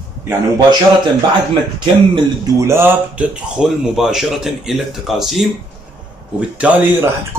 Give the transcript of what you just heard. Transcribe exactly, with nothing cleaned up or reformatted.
يعني مباشرة بعد ما تكمل الدولاب تدخل مباشرة إلى التقاسيم، وبالتالي راح تكون.